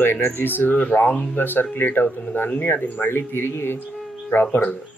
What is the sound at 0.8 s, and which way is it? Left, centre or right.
Speech, left.